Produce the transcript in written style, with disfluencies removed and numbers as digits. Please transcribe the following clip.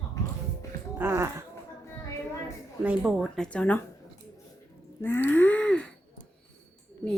ในโบสถ์นะเจ้าเนาะ นะ นี่